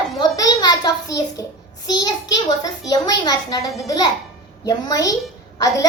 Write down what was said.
முதல் match of CSK versus MI match நடந்ததுல, Mi அதில்.